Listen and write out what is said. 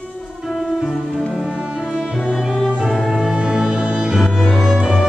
(no speech)